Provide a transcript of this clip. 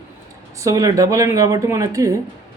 So వీళ్ళకి double line కాబట్టి మనకి.